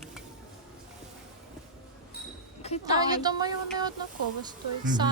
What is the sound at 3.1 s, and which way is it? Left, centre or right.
Music, centre.